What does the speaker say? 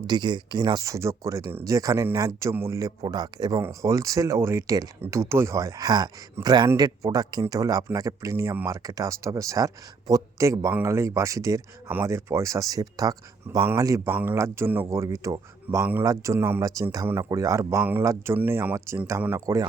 দিকে কেনার সুযোগ করে দিন, যেখানে ন্যায্য মূল্যে প্রোডাক্ট এবং হোলসেল ও রিটেল দুটোই হয়। হ্যাঁ, ব্র্যান্ডেড প্রোডাক্ট কিনতে হলে আপনাকে প্রিমিয়াম মার্কেটে আসতে হবে স্যার। প্রত্যেক বাঙালিবাসীদের আমাদের পয়সা সেভ থাক। বাঙালি বাংলার জন্য গর্বিত, বাংলার জন্য আমরা চিন্তাভাবনা করি, আর বাংলার জন্যই আমার চিন্তাভাবনা করে।